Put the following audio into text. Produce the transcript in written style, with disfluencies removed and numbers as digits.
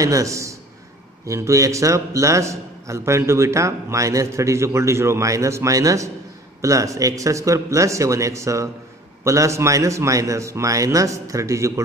Minus into x plus alpha into beta minus 30 is equal to 0, minus minus plus x square plus 7x plus minus minus minus 30 is equal.